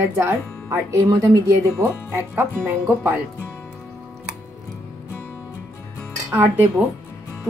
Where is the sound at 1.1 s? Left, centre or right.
Right.